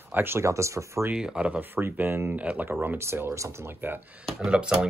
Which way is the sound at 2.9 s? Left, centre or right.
Right.